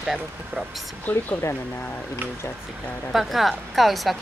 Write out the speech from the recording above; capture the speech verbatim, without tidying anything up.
Treba po propisima. Koliko vremena imaju đaci da rade? Pa ka, kao i svaki.